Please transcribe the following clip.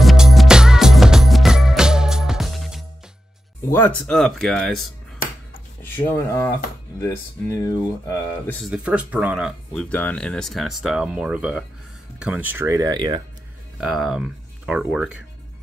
What's up, guys? Showing off this new, this is the first Piranha we've done in this kind of style, more of a coming straight at you artwork.